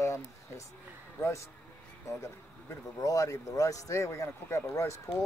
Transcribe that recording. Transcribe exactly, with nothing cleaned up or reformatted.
Um, there's roast. Well, I've got a bit of a variety of the roast there. We're going to cook up a roast pork.